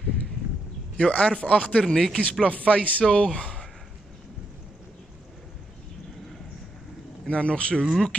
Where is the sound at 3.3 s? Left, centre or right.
Centre.